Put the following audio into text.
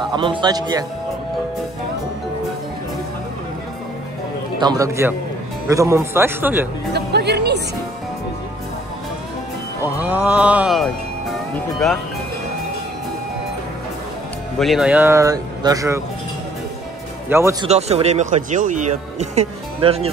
А Момстач где? Там-то где? Это Момстач, что ли? Да повернись. А, нифига. Блин, а я даже... Я вот сюда все время ходил и даже не